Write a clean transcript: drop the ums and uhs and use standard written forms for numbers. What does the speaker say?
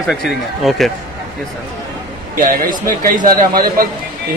Manufacturing है। Okay. Yes sir, क्या आएगा इसमें कई सारे हमारे पास।